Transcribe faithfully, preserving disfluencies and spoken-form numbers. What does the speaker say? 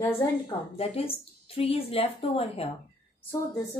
Doesn't come, that is three is left over here. So this